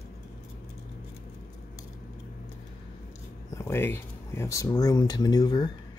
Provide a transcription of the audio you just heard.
That way we have some room to maneuver.